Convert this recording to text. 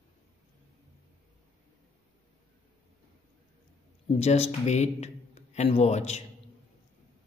Just wait and watch.